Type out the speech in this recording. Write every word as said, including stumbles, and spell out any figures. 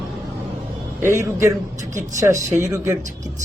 এই রোগের চিকিৎসা, সেই রোগের চিকিৎসা।